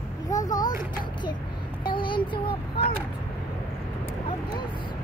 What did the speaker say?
Because all the pieces fell into a part of this.